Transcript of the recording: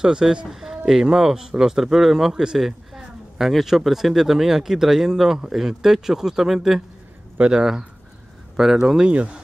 Es Emaús, los traperos de Emaús que se han hecho presente también aquí, trayendo el techo justamente para los niños.